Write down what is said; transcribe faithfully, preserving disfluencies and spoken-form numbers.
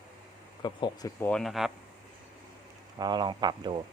เกือบ หกสิบ โวลต์นะครับ เราลองปรับดู